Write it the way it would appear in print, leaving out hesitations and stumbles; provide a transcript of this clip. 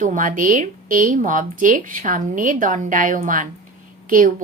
তোমাদের এই অবজেক্ট সামনে দণ্ডায়মান। কেউ।